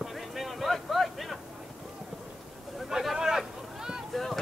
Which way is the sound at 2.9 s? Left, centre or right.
Centre.